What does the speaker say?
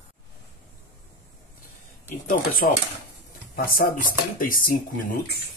Então, pessoal, passados 35 minutos,